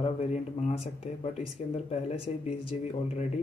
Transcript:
Variant मंगा सकते हैं, बट इसके अंदर पहले से ही 20 GB already.